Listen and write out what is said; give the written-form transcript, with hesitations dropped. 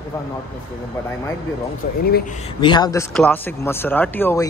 If I'm not mistaken, but I might be wrong. So anyway, we have this classic Maserati over